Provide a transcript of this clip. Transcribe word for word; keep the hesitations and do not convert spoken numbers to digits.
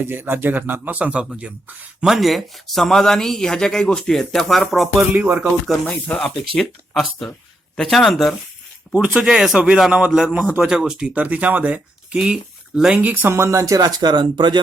राज्यघटनात्मक संस्थात्मक नियम. म्हणजे समाजाने ह्या ज्या काही गोष्टी आहेत त्या फार प्रॉपरली वर्कआउट करणं इथं अपेक्षित असतं. त्याच्यानंतर पुढचं जे आहे संविधानामधल्या महत्वाच्या गोष्टी, तर तिच्यामध्ये की लैंगिक संबंधांचे राजकारण, प्रजनन.